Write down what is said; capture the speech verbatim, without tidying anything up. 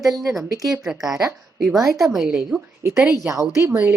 ನಂಬಿಕೆಯ ಪ್ರಕಾರ ವಿವಾಹಿತ ಮಹಿಳೆಯು ಇತರೆ ಯಾವುದೇ ಮಹಿಳೆ.